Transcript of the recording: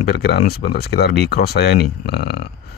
Perkiraan sebentar sekitar di cross saya ini. Nah,